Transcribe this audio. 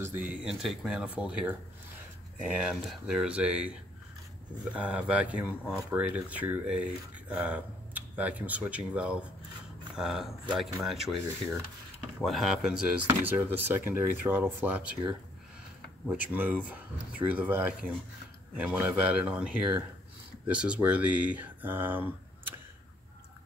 Is the intake manifold here, and there's a vacuum operated through a vacuum switching valve, vacuum actuator here. What happens is these are the secondary throttle flaps here, which move through the vacuum. And what I've added on here, this is where the